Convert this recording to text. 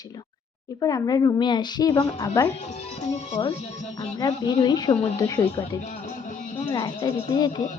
এরপর আমরা রুমে আসি এবং আবার একটুখানি পর আমরা বেরোই সমুদ্র সৈকতের দিকে এবং রাস্তায় যেতে যেতে।